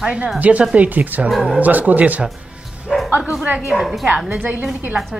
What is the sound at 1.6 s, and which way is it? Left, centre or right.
Speech, right.